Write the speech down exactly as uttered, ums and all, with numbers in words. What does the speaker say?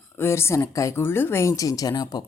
వేరుశనక్కాయ గుళ్ళు, వేయించిన శనగపప్పు.